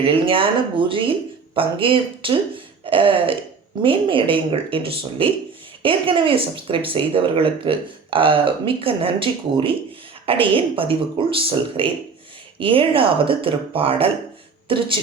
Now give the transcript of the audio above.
எழில்ஞான பூஜையில் பங்கேற்று மேன்மையடையுங்கள் என்று சொல்லி, ஏற்கனவே சப்ஸ்கிரைப் செய்தவர்களுக்கு மிக்க நன்றி கூறி அடியேன் பதிவுக்குள் செல்கிறேன். ஏழாவது திருப்பாடல். திருச்சி.